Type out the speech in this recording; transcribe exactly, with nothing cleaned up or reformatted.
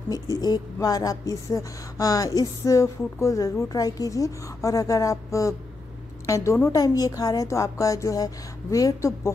में एक बार आप इस आ, इस फूड को ज़रूर ट्राई कीजिए। और अगर आप दोनों टाइम ये खा रहे हैं तो आपका जो है वेट तो बहुत।